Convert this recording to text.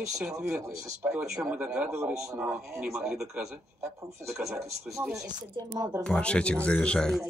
Все ответы. То, о чем мы догадывались, но не могли доказать. Доказательства здесь. Планшетик заряжаю.